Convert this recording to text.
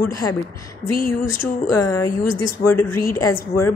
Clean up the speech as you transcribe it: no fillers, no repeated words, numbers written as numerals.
Good habit. We used to use this word read as verb.